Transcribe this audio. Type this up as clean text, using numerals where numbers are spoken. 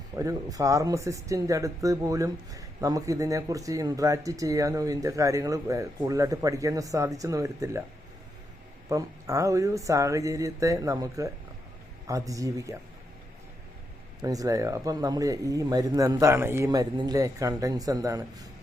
ഒരു ഫാർമസിസ്റ്റിൻ്റെ അടുത്ത് പോലും നമുക്കിതിനെക്കുറിച്ച് ഇൻട്രാക്റ്റ് ചെയ്യാനോ ഇതിൻ്റെ കാര്യങ്ങൾ കൂടുതലായിട്ട് പഠിക്കാനോ സാധിച്ചെന്ന് വരത്തില്ല. അപ്പം ആ ഒരു സാഹചര്യത്തെ നമുക്ക് അതിജീവിക്കാം. മനസ്സിലായോ? അപ്പം നമ്മൾ ഈ മരുന്ന് എന്താണ്, ഈ മരുന്നിൻ്റെ കണ്ടൻസ് എന്താണ്?